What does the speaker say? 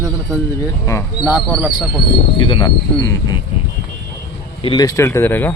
ತಂದಿದ್ದೀವಿ. 4.5 ಲಕ್ಷ ಕೊಟ್ವಿ. ಇದನ್ನ. ಹ್ಞೂ ಹ್ಞೂ ಹ್ಞೂ ಇಲ್ಲಿ ಎಷ್ಟು ಹೇಳ್ತಾ ಇದ್ದೀರಾ ಈಗ?